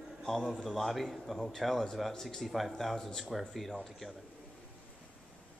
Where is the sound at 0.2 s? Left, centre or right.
Centre.